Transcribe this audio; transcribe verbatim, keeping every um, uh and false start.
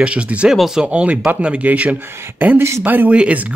Gestures disabled, so only button navigation. And this is, by the way, as